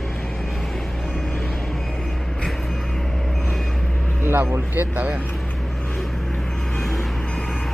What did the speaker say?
La volqueta, vean.